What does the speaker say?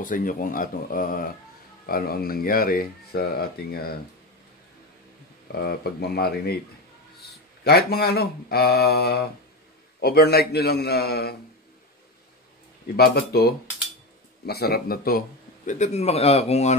Sa inyo kung paano ang nangyari sa ating pagmamarinate. Kahit mga overnight nyo lang na ibabad to, masarap na to. Pwede rin kung ano.